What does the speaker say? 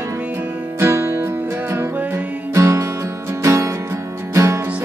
Me that way.